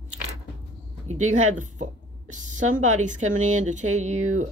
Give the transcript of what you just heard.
You do have somebody's coming in to tell you